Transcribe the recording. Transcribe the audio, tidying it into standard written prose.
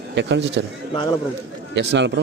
ఎక్కడి నుంచి వచ్చారు? నాగలాపురం. ఎస్ నాగలాపురం.